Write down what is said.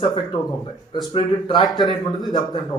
Effect అవుతుంటాయి, respiratory tract అనేటువంటిది దెబ్బతింటూ.